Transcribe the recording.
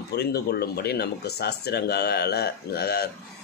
புரிந்து கொள்ளும்படி நமக்கு சாஸ்திரங்களால்.